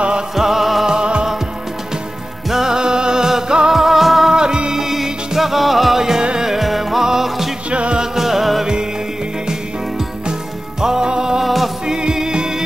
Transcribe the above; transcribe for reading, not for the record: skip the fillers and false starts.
Նկարիչ տղա եմ, աղջիկ չտվին։